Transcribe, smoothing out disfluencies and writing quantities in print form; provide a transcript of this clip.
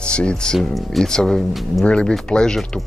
It's a really big pleasure to